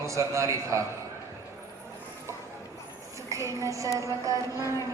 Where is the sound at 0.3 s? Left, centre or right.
Right.